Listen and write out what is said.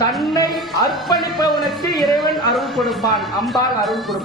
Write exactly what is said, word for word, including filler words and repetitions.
தன்னை அர்ப்பணிப்பவனுக்கு இறைவன் அருள் கொடுப்பான், அம்பாள் அருள் கொடுப்பான்.